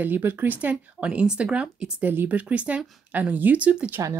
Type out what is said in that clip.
Deliberate Christian. On Instagram, it's Deliberate Christian. And on YouTube, the channel.